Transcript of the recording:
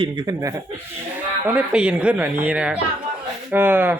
นขึ้นนะ ต้องได้ปีนขึ้นแบบนี้นะ เออ